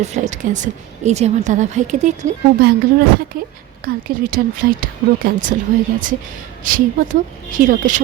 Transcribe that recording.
Flight cancel. এই যে আমার দাদাভাইকে দেখলে, ও ব্যাঙ্গালোরে থাকে, কালকে রিটার্ন ফ্লাইটটা পুরো ক্যান্সেল হয়ে গেছে। সেই মতো হীরকের।